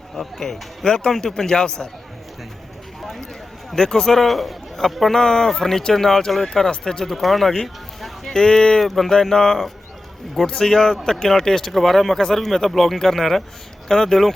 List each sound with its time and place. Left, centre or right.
0.2 s speech: centre
0.9 s speech: centre
3.0 s a sound: centre
3.7 s speech: centre
5.2 s speech: centre
7.0 s speech: centre
8.4 s speech: centre
8.8 s speech: centre